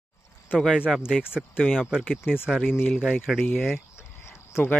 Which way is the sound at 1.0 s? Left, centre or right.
Centre.